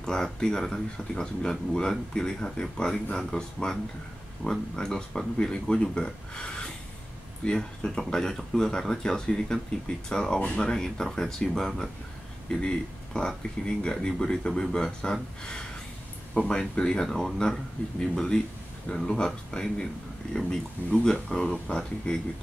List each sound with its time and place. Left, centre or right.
0.0 s speech: centre
16.3 s speech: centre
21.0 s speech: centre